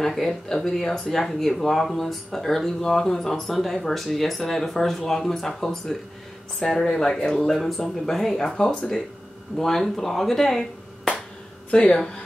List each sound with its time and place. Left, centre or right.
0.0 s speech: centre